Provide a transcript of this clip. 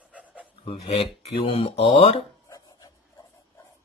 Vacuum और।